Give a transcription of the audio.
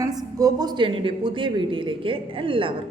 Friends, ഗോപൂസ് ജേണിയുടെ പുതിയ വീഡിയോയിലേക്ക് എല്ലാവർക്കും.